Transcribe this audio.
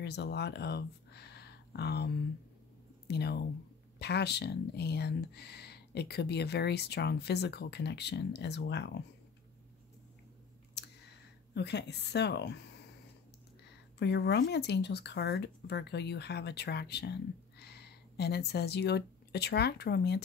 There's a lot of, you know, passion, and it could be a very strong physical connection as well. Okay, so for your Romance Angels card, Virgo, you have attraction. And it says you attract romantic